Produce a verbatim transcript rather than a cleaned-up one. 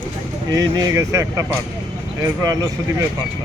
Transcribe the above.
এই নিয়ে গেছে একটা পার্ট, এরপর হলো সুদীপের পার্টটা।